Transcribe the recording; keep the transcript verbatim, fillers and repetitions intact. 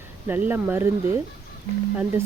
நல்ல மருந்து. அந்த.